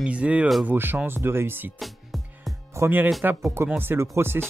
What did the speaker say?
Vos chances de réussite. Première étape pour commencer le processus.